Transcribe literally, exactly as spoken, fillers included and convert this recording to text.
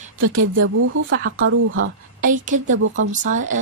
فكذبوه فعقروها، أي كذبوا قوم.